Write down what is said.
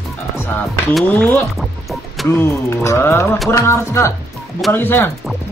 Satu, dua, wah kurang harus kak. Buka lagi sayang.